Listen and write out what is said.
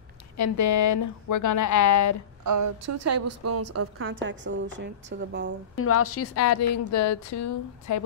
And then we're gonna add 2 tablespoons of contact solution to the bowl. And while she's adding the 2